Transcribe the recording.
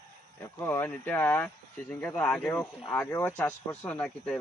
এখন এটা চিচিঙ্গা তো আগেও চাষ করছো নাকি?